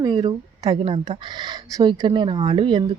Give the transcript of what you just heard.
మీరు తగినంత. సో ఇక్కడ నేను ఆలు ఎందుకు